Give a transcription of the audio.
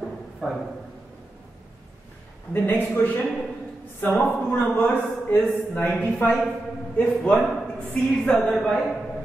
5. The next question, sum of two numbers is 95 if one exceeds the other by